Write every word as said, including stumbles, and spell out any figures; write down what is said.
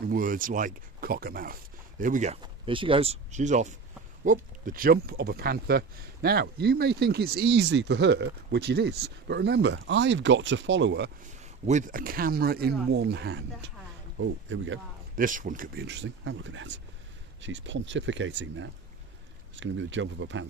Words like cockermouth. Here we go. Here she goes. She's off. Whoop, the jump of a panther. Now, you may think it's easy for her, which it is, but remember, I've got to follow her with a camera in one hand. Oh, here we go. This one could be interesting. Have a look at that. She's pontificating now. It's going to be the jump of a panther.